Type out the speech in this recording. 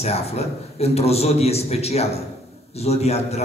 Se află într-o zodie specială, zodia.